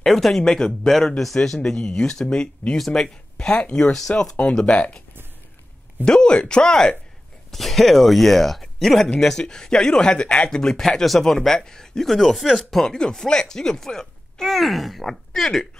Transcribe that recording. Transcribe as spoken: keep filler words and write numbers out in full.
Every time you make a better decision than you used to make, you used to make, pat yourself on the back. Do it. Try it. Hell yeah. You don't have to necessarily, yeah, you don't have to actively pat yourself on the back. You can do a fist pump. You can flex. You can flip. Mm, I did it.